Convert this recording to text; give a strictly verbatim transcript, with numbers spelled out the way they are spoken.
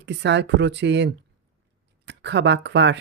Bitkisel protein, kabak var.